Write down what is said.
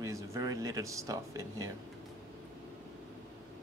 Is very little stuff in here.